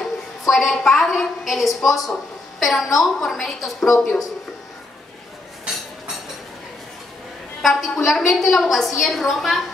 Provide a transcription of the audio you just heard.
Fuera el padre, el esposo, pero no por méritos propios. Particularmente la abogacía en Roma.